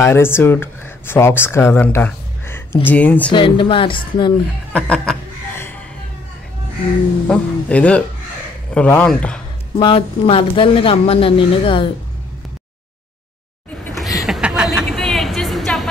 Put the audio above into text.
Sorry suit frocks కాదంట, jeans. Trend మారుస్తున్నాను. ఏదో రా అంట. మా మరదల్ని రమ్మన్నాను నేను కాదు.